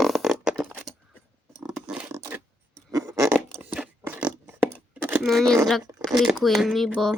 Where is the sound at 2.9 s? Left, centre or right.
Right.